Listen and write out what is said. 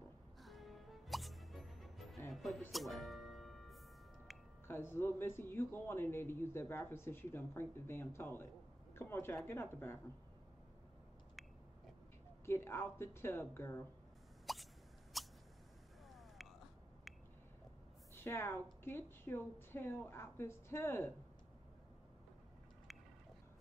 And put this away. Because little missy, you going in there to use that bathroom since you done pranked the damn toilet. Come on, child, get out the bathroom. Get out the tub, girl. Child, get your tail out this tub.